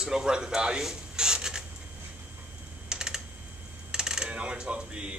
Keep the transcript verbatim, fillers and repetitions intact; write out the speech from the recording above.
It's gonna overwrite the value, and I'm gonna tell it to be.